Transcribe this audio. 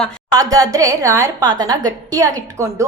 ಹಾಗಾದ್ರೆ ರಾಯರ ಪಾದನ ಗಟ್ಟಿಯಾಗಿಟ್ಕೊಂಡು.